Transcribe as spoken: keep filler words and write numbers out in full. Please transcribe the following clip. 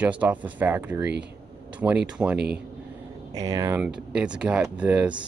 Just off the factory, twenty twenty, and it's got this.